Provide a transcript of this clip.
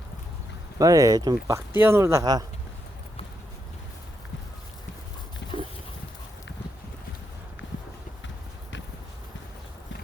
빨리 좀 막 뛰어놀다가.